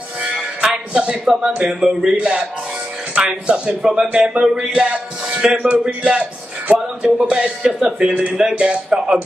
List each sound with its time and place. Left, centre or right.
0.3 s music: centre
0.9 s a man's voice: right
1.2 s speech: centre
2.1 s speech: right
3.4 s speech: right
4.7 s music: right
5.6 s speech: right
6.7 s music: right
7.6 s speech: centre
8.1 s speech: right